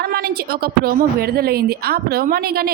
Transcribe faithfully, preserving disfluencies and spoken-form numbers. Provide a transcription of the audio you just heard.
నుంచి ఒక ప్రోమో విడుదలైంది. ఆ ప్రోమోని కానీ.